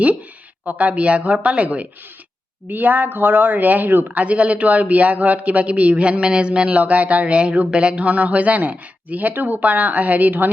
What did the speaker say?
ককা বিয়া ঘৰ পালেগৈ। বিয়া ঘৰৰ ৰেহ ৰূপ, আজিকালিতো আৰু বিয়া ঘৰত কিবা কিবি ইভেণ্ট মেনেজমেণ্ট লগাই তাৰ ৰেহ ৰূপ বেলেগ ধৰণৰ হৈ যায় নাই? যিহেতু বোপাৰা হেৰি ধনী।